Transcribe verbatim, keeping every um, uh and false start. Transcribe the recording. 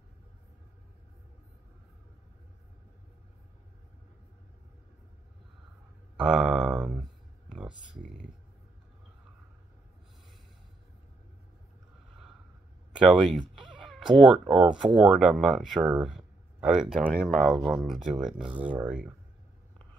Um, let's see. Kelly Fort or Ford, I'm not sure. I didn't tell him I was going to do it. This is right.